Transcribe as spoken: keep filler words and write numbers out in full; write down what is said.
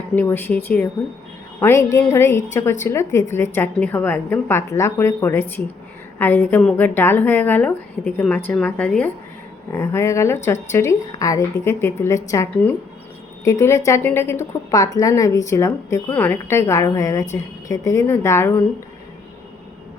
চাটনি বসিয়েছি। দেখুন, অনেক দিন ধরে ইচ্ছা করছিলো তেঁতুলের চাটনি খাবো, একদম পাতলা করে করেছি। আর এদিকে মুগের ডাল হয়ে গেল, এদিকে মাছের মাথা দিয়ে হয়ে গেল চচ্চড়ি, আর এদিকে তেঁতুলের চাটনি। তেঁতুলের চাটনিটা কিন্তু খুব পাতলা নামিয়েছিলাম, দেখুন অনেকটাই গাঢ় হয়ে গেছে, খেতে কিন্তু দারুণ।